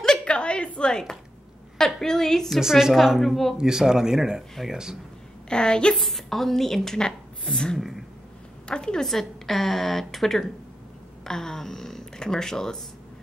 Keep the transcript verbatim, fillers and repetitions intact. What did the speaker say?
The guy is like really super This is on, uncomfortable. You saw it on the internet, I guess. Uh, yes, on the internet. Mm. I think it was a uh, Twitter um, commercials.